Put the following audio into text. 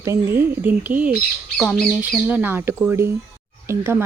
అయిపోయింది. దీనికి కాంబినేషన్లో నాటుకోడి ఇంకా.